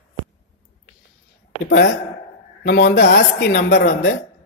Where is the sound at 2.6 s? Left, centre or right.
Left.